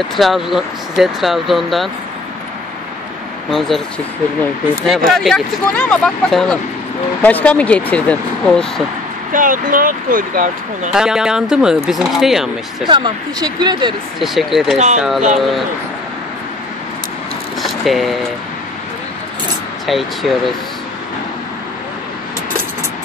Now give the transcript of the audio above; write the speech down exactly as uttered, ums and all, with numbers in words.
Trabzon, size Trabzon'dan manzara çekiyorum. Ha, başka Tekrar yaktık onu ama bak bakalım. Tamam. Başka mı getirdin? Olsun. Kağıdına koyduk artık ona. Ha, yandı mı? Bizimki de yanmıştır. Tamam, teşekkür ederiz. Teşekkür ederiz. Sağ olun. İşte çay içiyoruz.